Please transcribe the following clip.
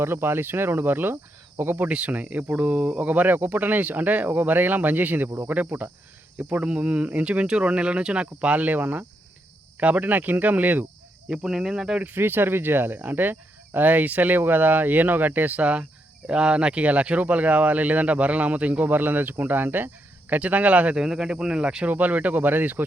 బర్రెలు పాలు ఇస్తున్నాయి, 2 బర్రెలు ఒక పూట ఇస్తున్నాయి. ఇప్పుడు ఒక బర్రె ఒక పూటనే అంటే ఒక బర్రె ఇలా బంద్ చేసింది ఇప్పుడు ఒకటే పూట. ఇప్పుడు ఇంచుమించు 2 నెలల నుంచి నాకు పాలు లేవన్న, కాబట్టి నాకు ఇన్కమ్ లేదు. ఇప్పుడు నేను ఏంటంటే వీడికి ఫ్రీ సర్వీస్ చేయాలి. అంటే ఇస్తలేవు కదా, ఏనో కట్టేస్తా, నాకు ఇక 1,00,000 రూపాయలు కావాలి, లేదంటే బర్రెలు అమ్ముతా ఇంకో బర్రెలను తెచ్చుకుంటా అంటే ఖచ్చితంగా లాస్ అవుతుంది. ఎందుకంటే ఇప్పుడు నేను 1,00,000 రూపాయలు పెట్టి ఒక బర్రె తీసుకొచ్చి.